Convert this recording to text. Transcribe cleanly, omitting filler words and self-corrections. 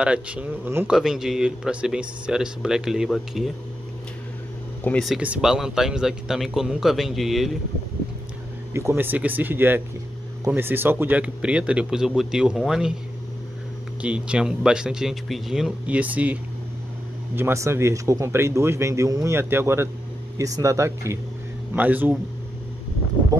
Baratinho. Eu nunca vendi ele, pra ser bem sincero, esse Black Label aqui. Comecei com esse Ballantine's aqui também, que eu nunca vendi ele. E comecei com esse Jack. Comecei só com o Jack preta, depois eu botei o Rony, que tinha bastante gente pedindo, e esse de maçã verde, que eu comprei dois, vendeu um e até agora esse ainda tá aqui. Mas o bom